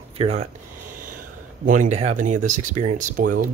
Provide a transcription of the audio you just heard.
If you're not wanting to have any of this experience spoiled.